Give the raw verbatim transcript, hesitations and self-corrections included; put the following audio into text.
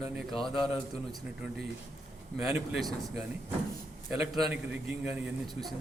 అనేక ఆధారాలతో వచ్చినటువంటి మ్యానిపులేషన్స్ కానీ, ఎలక్ట్రానిక్ రిగ్గింగ్ కానీ, ఇవన్నీ చూసిన.